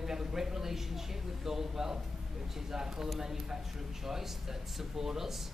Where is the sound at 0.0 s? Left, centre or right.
Centre.